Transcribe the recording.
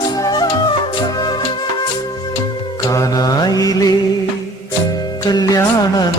കാനായിലെ കല്യാണ.